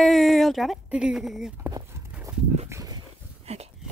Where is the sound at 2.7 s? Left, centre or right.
Centre.